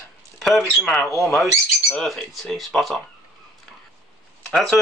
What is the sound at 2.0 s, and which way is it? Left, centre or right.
Speech, centre.